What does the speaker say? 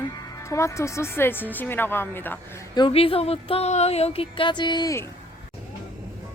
토마토 소스의 진심이라고 합니다. 여기서부터 여기까지.